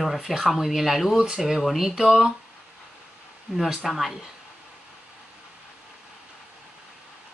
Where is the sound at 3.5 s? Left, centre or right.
Centre.